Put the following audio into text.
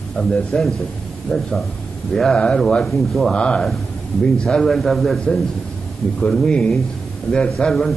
Of their senses. That's all. They are working so hard, being servant of their senses. The karmis, they are servant.